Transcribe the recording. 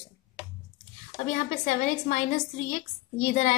अब यहाँ पे 7x minus 3x ये इधर आया।